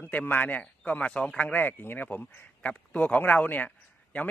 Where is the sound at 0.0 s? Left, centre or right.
Left.